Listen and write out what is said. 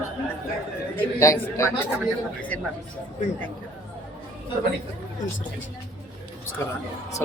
Thanks, thanks. Cinema. Thank you. ನಮಸ್ಕಾರ.